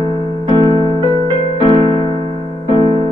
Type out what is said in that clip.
(no speech)